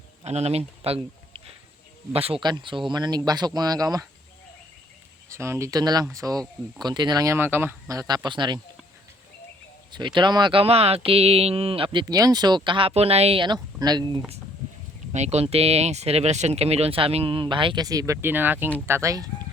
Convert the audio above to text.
Ano namin pag basukan. So humananig basok mga kauma. So dito na lang. So konti na lang yan mga kauma, matatapos na rin. So ito lang mga kauma, aking update ngayon. So kahapon ay ano, may konting celebration kami doon sa aming bahay kasi birthday ng aking tatay.